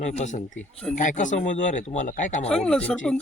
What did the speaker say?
पसंती. काय कसं उमेदवार आहे, तुम्हाला काय काम? चांगलं सरपंच.